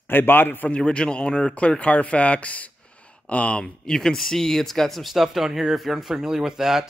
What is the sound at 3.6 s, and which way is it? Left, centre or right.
Speech, centre.